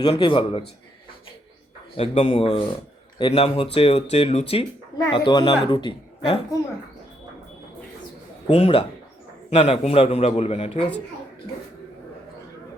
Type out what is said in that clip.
দুজনকেই ভালো লাগছে একদম। এর নাম হচ্ছে হচ্ছে লুচি আর তোমার নাম রুটি। হ্যাঁ, কুমড়া। না না, কুমড়া টুমড়া বলবে না, ঠিক আছে?